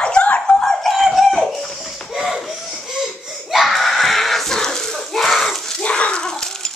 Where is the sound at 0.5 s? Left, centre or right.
Centre.